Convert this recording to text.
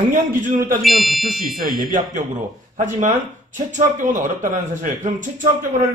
작년 기준으로 따지면 붙을 수 있어요. 예비 합격으로. 하지만 최초 합격은 어렵다는 사실. 그럼 최초 합격을